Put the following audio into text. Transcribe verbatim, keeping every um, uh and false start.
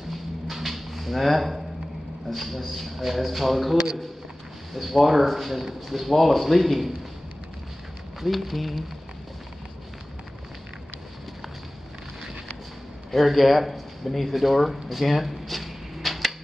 And that, that's, that's, that's called a clue. This water, this, this wall is leaking. Leaking. Air gap beneath the door again.